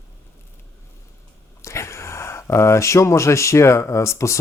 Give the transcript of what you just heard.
Що може ще